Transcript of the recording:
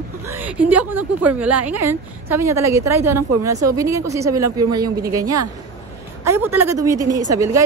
Hindi ako nagpo-formula. Eh ngayon, sabi niya talaga, try daw ng formula. So, binigyan ko si Isabel ng formula yung binigay niya. Ayaw po talaga dumidi ni Isabel, guys.